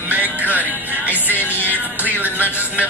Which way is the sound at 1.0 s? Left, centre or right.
Left.